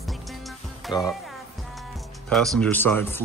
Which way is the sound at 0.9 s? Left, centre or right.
Centre.